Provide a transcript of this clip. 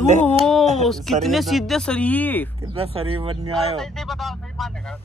ओहो, कितने सीधे शरीफ, कितना शरीफ बनने आए हो।